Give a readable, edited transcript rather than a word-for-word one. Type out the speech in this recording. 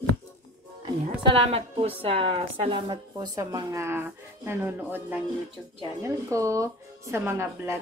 Ayan. Salamat po sa mga nanonood ng YouTube channel ko, sa mga vlog.